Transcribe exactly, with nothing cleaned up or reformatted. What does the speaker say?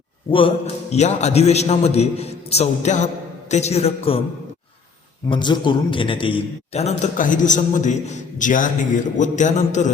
व या अधिवेशनामध्ये चौथ्या हप्त्याची रक्कम मंजूर करून घेण्यात येईल. त्यानंतर काही दिवसांमध्ये जी आर निघेल व त्यानंतर.